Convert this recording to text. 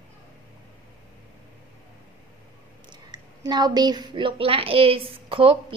Now beef Luklak is cooked.